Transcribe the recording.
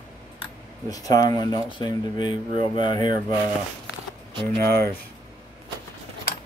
This time one don't seem to be real bad here, but who knows.